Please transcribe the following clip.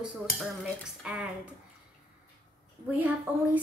Sauce are mixed and we have only